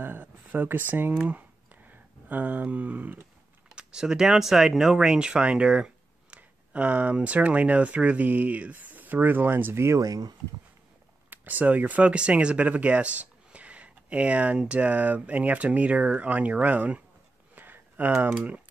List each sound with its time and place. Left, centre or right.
0.0 s speech: right
1.2 s a sound: right
3.7 s speech: centre; by 10.0 s right
10.0 s speech: right
11.2 s speech: right
17.6 s a sound: right